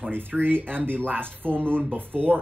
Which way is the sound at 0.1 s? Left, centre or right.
Right.